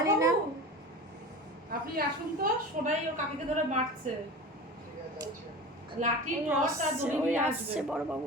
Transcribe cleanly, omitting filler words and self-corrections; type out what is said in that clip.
না। আপনি আসুন তো, সোনাই ও কাকিকে ধরে মারছে, লাঠি টর্চ আর দড়ি নিয়ে আসবে। বড়বাবু।